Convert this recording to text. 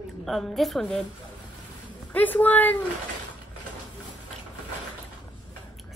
This one did. This one.